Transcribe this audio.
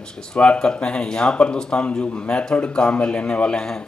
इसकी शुरुआत करते हैं। यहाँ पर दोस्तों हम जो मेथड काम में लेने वाले हैं।